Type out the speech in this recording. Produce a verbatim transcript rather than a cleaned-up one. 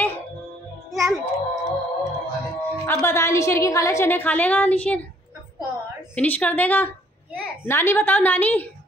अब बता अलीशेर की खा ले चने खा लेगा अलीशेर? फिनिश कर देगा? Yes. नानी बताओ नानी।